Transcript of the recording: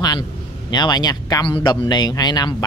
Hành nha các bạn nha, câm đùm niền 2 năm.